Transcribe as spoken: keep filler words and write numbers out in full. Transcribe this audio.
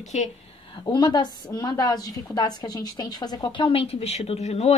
Porque uma das, uma das dificuldades que a gente tem de fazer qualquer aumento em vestido de noiva